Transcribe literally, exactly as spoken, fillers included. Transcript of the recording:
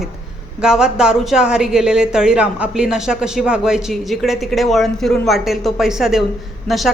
गावात दारूच्या आहारी गेलेले तळीराम आपली नशा कशी भागवायची, जिकडे तिकडे वळण फिरून वाटेल तो पैसा देऊन नशा.